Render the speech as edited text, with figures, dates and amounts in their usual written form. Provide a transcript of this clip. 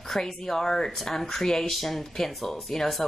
Cra-Z-Art creation pencils, you know, so